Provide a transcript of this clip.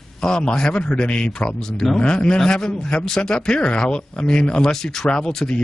I haven't heard any problems in doing that. And then have them sent up here. I mean, unless you travel to the